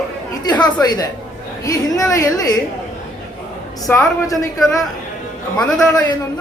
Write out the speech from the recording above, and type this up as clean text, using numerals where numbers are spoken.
ಇತಿಹಾಸ ಇದೆ. ಈ ಹಿನ್ನೆಲೆಯಲ್ಲಿ ಸಾರ್ವಜನಿಕರ ಮನದಾಳ ಏನು.